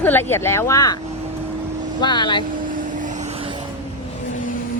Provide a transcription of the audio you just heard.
คือละเอียดแล้วว่า อะไร